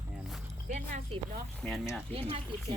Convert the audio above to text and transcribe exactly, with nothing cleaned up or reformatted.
แมน เมตรห้าสิบเนาะ แมนไม่น่า เมตรห้าสิบ.